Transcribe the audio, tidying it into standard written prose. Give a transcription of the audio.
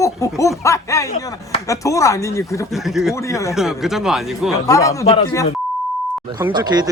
오바야 이년아. 야, 돌 아니니 그 정도 돌이야. 그 정도 아니고. 빨아도 느낌이 광주 게이드.